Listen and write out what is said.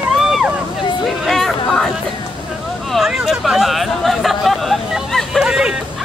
Oh, il n'est pas mal. Il n'est pas mal.